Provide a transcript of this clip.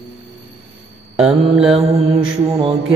أم لهم شركاء.